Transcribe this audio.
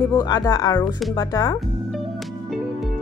দেব আদা আর রসুন বাটা।